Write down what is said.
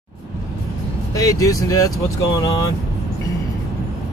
Hey, Deuce and Dits, what's going on?